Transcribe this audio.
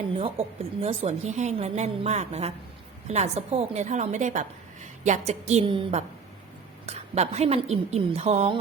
เนื้ออกเป็นเนื้อส่วนที่แห้งและแน่นมากนะคะ ขนาดสะโพกเนี่ยถ้าเราไม่ได้แบบอยากจะกินแบบให้มันอิ่มอิ่มท้อง